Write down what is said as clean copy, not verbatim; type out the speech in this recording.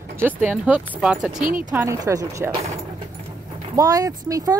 Just then, Hook spots a teeny tiny treasure chest. Why, it's me first.